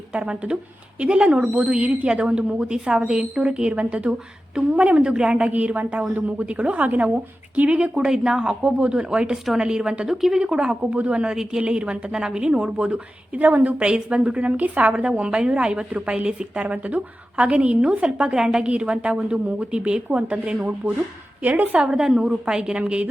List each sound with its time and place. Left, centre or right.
0.1 s a woman's voice: right
5.0 s a woman's voice: right
5.5 s a woman's voice: right
7.8 s a woman's voice: centre
10.1 s a woman's voice: centre
10.4 s a woman's voice: right
10.9 s a woman's voice: right
11.2 s a woman's voice: centre; by 20.5 s right
20.8 s a woman's voice: right
21.9 s a woman's voice: centre